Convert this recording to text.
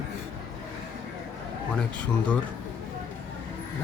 অনেক সুন্দর।